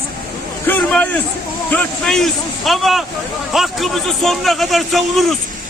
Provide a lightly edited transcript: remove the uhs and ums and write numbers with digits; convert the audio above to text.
Kırmayız, dökmeyiz ama hakkımızı sonuna kadar savunuruz.